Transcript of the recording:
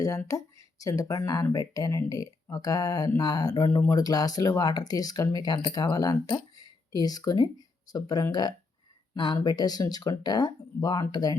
అంతా చింతపండు నానబెట్టానండి. ఒక 2-3 గ్లాసులు వాటర్ తీసుకొని మీకు ఎంత కావాలో అంత తీసుకుని శుభ్రంగా నానబెట్టేసి ఉంచుకుంటే బాగుంటుందండి.